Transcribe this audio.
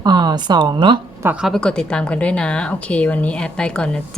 2เนาะฝากเข้าไปกดติดตามกันด้วยนะ โอเค วันนี้แอดไปก่อนนะจ๊ะ